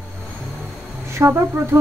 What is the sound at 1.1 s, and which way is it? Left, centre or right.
Speech, right.